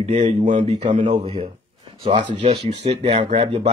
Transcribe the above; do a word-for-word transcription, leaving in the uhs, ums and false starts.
Did, you wouldn't be coming over here. So I suggest you sit down, grab your Bible.